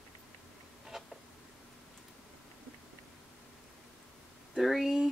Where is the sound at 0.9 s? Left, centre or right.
Centre.